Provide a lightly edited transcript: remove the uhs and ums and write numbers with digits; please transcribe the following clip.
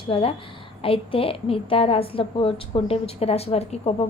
కదా. అయితే మిగతా రాశులతో పోల్చుకుంటే వృశ్చిక రాశి వారికి కోపం.